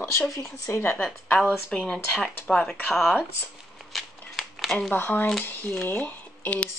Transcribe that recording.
Not sure if you can see that that's Alice being attacked by the cards. And behind here is